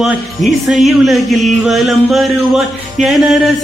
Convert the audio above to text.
இசையுலகில் வலம் வருவாய் என.